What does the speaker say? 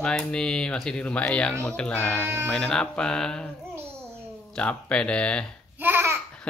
Main nih, masih di rumah Eyang Magelang. Mainan apa? Capek deh.